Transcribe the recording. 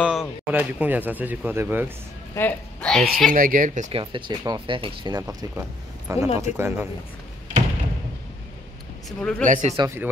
Bon là du coup on vient de sortir du cours de boxe. Ouais. Elle se fout de ma gueule parce qu'en fait je sais pas en faire et que je fais n'importe quoi. Enfin n'importe quoi, non mais. C'est pour le vlog. Là c'est sans fil.